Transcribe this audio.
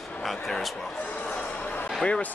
out there as well. We're with